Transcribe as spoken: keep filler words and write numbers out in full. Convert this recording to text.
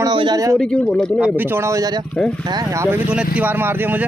चौड़ा हो जा रहा, सॉरी क्यों बोला तूने? ये बता। अब भी चौड़ा हो जा रहा हैं? है। यहाँ पे भी तूने इतनी बार मार दिया मुझे।